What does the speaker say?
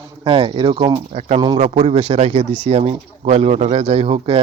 হ্যাঁ, এরকম একটা নোংরা পরিবেশে রেখে দিছি আমি গোয়ালঘরটারে। যাই হোক,